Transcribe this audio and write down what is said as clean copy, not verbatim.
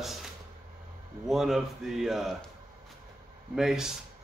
One of the mace.